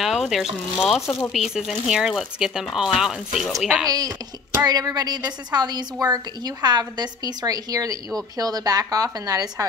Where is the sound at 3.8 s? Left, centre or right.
Right.